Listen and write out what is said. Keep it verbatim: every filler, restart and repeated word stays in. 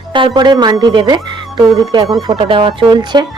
তারপরে মান্টি দেবে। তো উদিতকে এখন ফোঁটা দেওয়া চলছে।